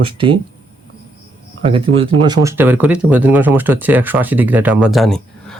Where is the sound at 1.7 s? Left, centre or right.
Centre.